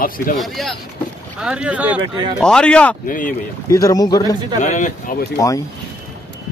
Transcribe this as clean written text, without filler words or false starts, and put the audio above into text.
आप सीधा बैठो। आर्या नहीं भैया, इधर मुंह कर ले। नहीं, आप ऐसी। आई।